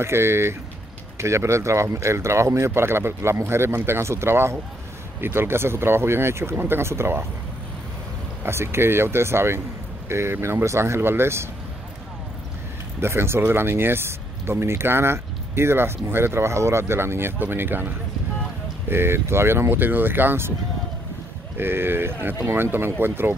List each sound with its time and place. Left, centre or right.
0.0 s speech: right
8.5 s speech: right
10.6 s speech: right
13.0 s speech: right
21.5 s speech: right